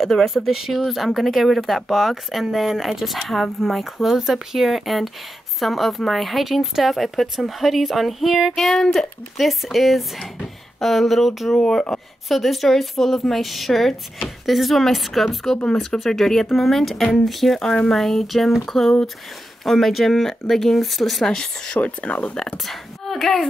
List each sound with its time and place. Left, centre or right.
0.0 s speech: centre
8.5 s speech: centre
8.9 s speech: centre
11.6 s speech: centre
12.3 s speech: centre
15.5 s speech: centre
16.1 s speech: centre
17.6 s speech: centre
21.8 s speech: left
22.7 s speech: centre